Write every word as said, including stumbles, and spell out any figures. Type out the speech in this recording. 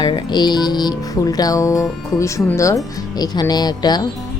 এই ফুলটাও খুবই সুন্দর। এখানে একটা।